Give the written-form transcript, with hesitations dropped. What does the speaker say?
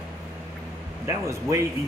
That was way